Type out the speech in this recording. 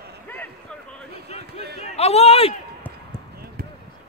Away!